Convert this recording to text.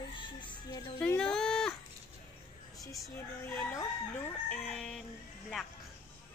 She's yellow, yellow. She's yellow, yellow, blue, and black.